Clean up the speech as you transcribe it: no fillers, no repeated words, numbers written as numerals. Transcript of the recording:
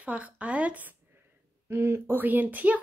Einfach als Orientierung.